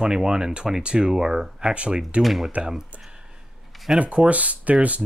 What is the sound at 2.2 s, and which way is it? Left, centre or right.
Speech, centre.